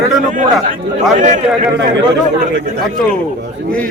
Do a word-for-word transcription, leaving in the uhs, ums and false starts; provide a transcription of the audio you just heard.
ಎರಡನ್ನೂ ಕೂಡ ವಾಲ್ಮೀಕಿ ಹಗರಣ ಇರ್ಬೋದು ಮತ್ತು ಈ.